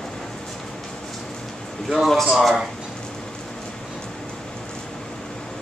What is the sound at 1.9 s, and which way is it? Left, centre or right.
Speech, centre.